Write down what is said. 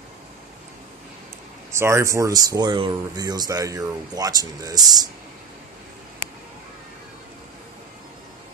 Sorry for the spoiler reveals that you're watching this.